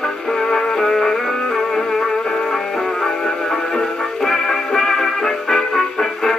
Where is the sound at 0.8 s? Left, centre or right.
Centre.